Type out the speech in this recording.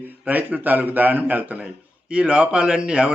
రైతుల తాలూకు ధాన్యం వెళ్తున్నాయి. ఈ లోపాలన్నీ ఎవరు?